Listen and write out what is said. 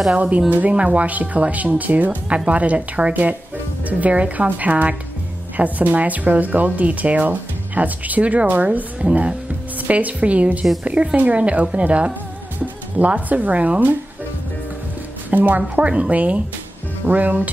That I will be moving my washi collection to. I bought it at Target. It's very compact, has some nice rose gold detail, has two drawers and a space for you to put your finger in to open it up. Lots of room, and more importantly, room to